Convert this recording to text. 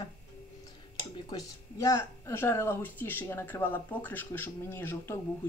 Щоб якось. Я жарила густіше, я накривала покришкою, щоб мені жовток був.